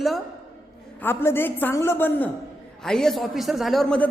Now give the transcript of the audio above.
आपलं ध्येय चांगलं बनणं. IAS officer झाल्यावर मदत.